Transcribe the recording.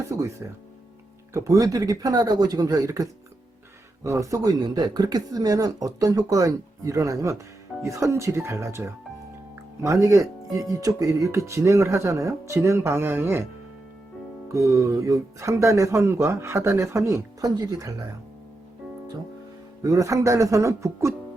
쓰고 있어요. 그러니까 보여드리기 편하라고 지금 제가 이렇게 쓰고 있는데, 그렇게 쓰면은 어떤 효과가 일어나냐면 이 선질이 달라져요. 만약에 이쪽 이렇게 진행을 하잖아요. 진행 방향에 그 상단의 선과 하단의 선이 선질이 달라요. 그렇죠? 그리고 상단의 선은 붓끝.